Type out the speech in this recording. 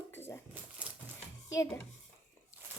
Güzel. 7.